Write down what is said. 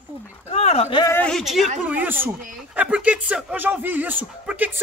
Pública. Cara, é ridículo isso. É por que que você... Eu já ouvi isso. Por que que você